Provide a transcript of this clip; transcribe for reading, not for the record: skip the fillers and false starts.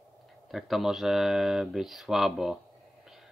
Tak to może być słabo.